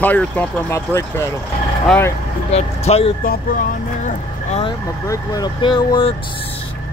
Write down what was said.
Tire thumper on my brake pedal. All right, we got the tire thumper on there. All right, my brake light up there works.